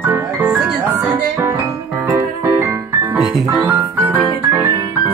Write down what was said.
Sing it, Cindy.